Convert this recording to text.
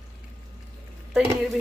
ତ ଇନେ ବି।